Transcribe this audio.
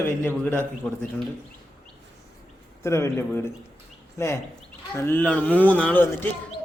വലിയ വീടാക്കി കൊടുത്തിട്ടുണ്ട്. ഇത്ര വലിയ വീട് അല്ലേ? നല്ലോണം മൂന്നാൾ വന്നിട്ട്.